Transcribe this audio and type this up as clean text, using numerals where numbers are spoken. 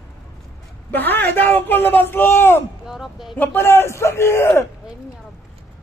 بحق دعوة كل مظلوم. يا رب امين. ربنا يستجيب. امين يا رب.